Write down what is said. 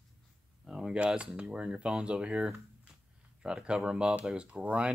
Guys, and you wearing your phones over here, try to cover them up. They was grinding.